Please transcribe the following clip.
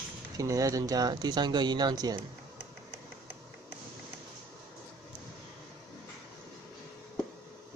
频点在增加，第三个音量减。